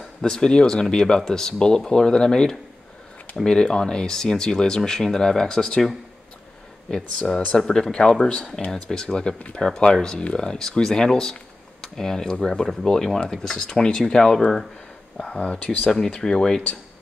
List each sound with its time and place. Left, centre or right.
0.2 s cutlery: centre
7.2 s cutlery: centre
15.3 s speech: left
15.9 s cutlery: centre